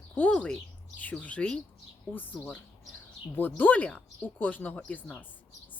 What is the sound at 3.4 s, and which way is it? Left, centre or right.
A woman's voice, left.